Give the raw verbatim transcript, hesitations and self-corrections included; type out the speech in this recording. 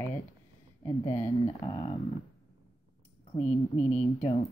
it, and then um, clean, meaning don't.